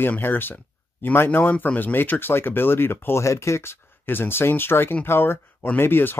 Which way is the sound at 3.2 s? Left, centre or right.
Left.